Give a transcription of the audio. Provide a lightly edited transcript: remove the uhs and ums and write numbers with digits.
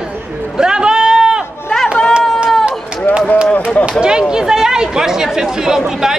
Brawo! Brawo! Brawo! Dzięki za jajka! Właśnie przed chwilą tutaj.